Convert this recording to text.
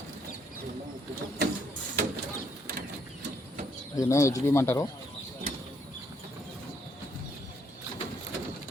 దీన్ని హెచ్బీమ్ అంటారు.